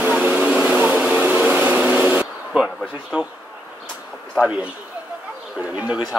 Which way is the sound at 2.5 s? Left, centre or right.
Centre.